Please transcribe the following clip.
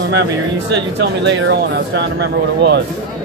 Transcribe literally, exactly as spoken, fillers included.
Remember, you, you said you told me later on. I was trying to remember what it was.